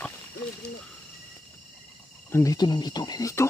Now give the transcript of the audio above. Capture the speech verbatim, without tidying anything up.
Nandito, nandito, nandito.